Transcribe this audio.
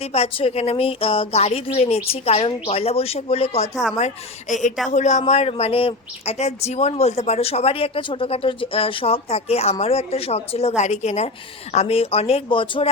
পাচ্ছ এখানে আমি গাড়ি ধুয়ে নিচ্ছি, কারণ পয়লা বৈশাখ বলে কথা আমার। এটা হলো আমার মানে একটা জীবন বলতে পারো। সবারই একটা ছোটোখাটো শখ থাকে, আমারও একটা শখ ছিল গাড়ি কেনার। আমি অনেক বছর।